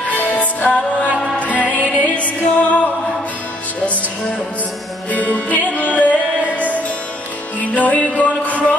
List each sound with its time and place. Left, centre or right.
0.1 s music: left
0.7 s music: left
5.1 s music: left